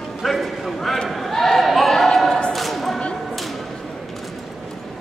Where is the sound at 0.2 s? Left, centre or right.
Centre.